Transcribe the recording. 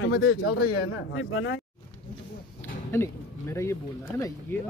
में चल रही है ना? नहीं, मेरा ये बोलना है ना, ये।